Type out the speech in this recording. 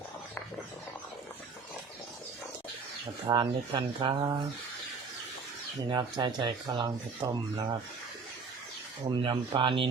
มาทานด้วยกันครับ นี่นะครับใจใจกำลังจะต้มนะครับ ต้มยำปลานิล